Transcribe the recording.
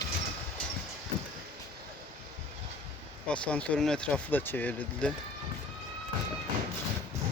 Asansörün etrafı da çevrildi.